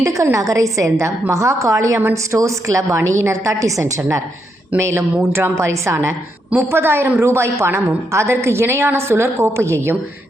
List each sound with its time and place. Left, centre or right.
0.0 s a woman's voice: right
4.8 s a woman's voice: right
6.6 s a woman's voice: right